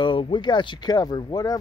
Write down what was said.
We got you covered. Whatever.